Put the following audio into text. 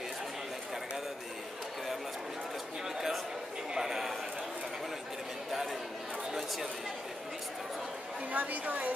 Es, bueno, la encargada de crear las políticas públicas para, bueno, incrementar la afluencia de turistas. Y no ha habido.